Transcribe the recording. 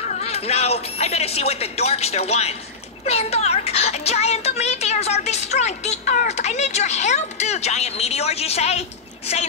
No, I better see what the Dorkster wants. Mandark, giant meteors are destroying the Earth. I need your help to... Giant meteors, you say? Say